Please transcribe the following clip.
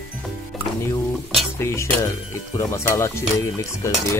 New special एक पूरा मसाला अच्छी तरह मिक्स कर दिया।